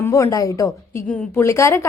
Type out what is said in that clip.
സംഭവം ഉണ്ടായിട്ടോ. ഈ പുള്ളിക്കാരൻ.